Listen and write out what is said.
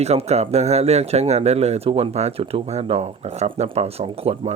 กำกับนะฮะเรียกใช้งานได้เลยทุกวันพระจุดธูป5ดอกนะครับน้ำเปล่า2ขวดวาง